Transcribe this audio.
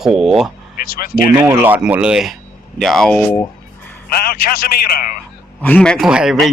โห บูโน่หลอดหมดเลย เดี๋ยวเอา Now Casemiro. แม็กไวไป